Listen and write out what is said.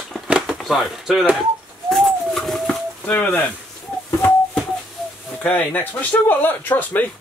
So, two of them. Two of them. Okay, next one. We've still got a lot, trust me.